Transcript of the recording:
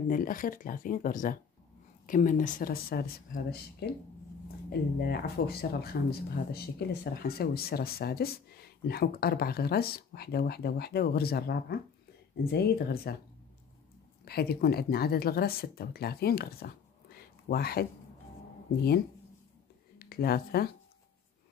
عندنا الأخير 30 غرزة. كملنا السر السادس بهذا الشكل، عفوا السر الخامس بهذا الشكل. هسه راح نسوي السر السادس، نحوك 4 غرز، وحدة وحدة وحدة، وغرزة الرابعة نزيد غرزة بحيث يكون عندنا عدد الغرز 36 غرزة. 1 2 3.